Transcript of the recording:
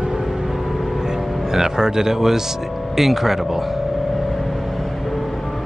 And I've heard that it was incredible.